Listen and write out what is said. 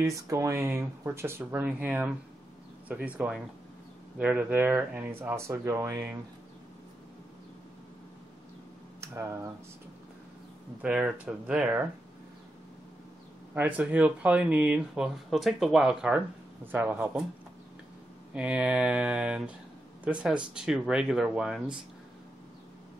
He's going Worcester, Birmingham, so he's going there to there, and he's also going there to there. All right, so he'll probably need, well, he'll take the wild card, because that'll help him. And this has two regular ones.